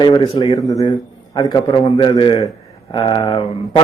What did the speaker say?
அலைவரிசையில் இருந்தது. அதுக்கப்புறம் வந்து அது.